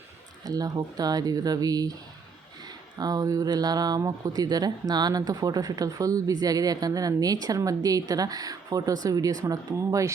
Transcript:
ಎಲ್ಲ ಹೋಗ್ತಾ ಇದ್ದೀವಿ. ರವಿ ಅವ್ರು ಇವರೆಲ್ಲ ಆರಾಮಾಗಿ ಕೂತಿದ್ದಾರೆ. ನಾನಂತೂ ಫೋಟೋಶೂಟಲ್ಲಿ ಫುಲ್ ಬ್ಯುಸಿ ಆಗಿದೆ. ಯಾಕಂದರೆ ನಾನು ನೇಚರ್ ಮಧ್ಯೆ ಈ ಥರ ಫೋಟೋಸು, ವೀಡಿಯೋಸ್ ಮಾಡೋಕೆ ತುಂಬ ಇಷ್ಟ.